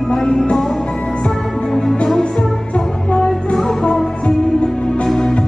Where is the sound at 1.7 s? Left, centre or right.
Centre.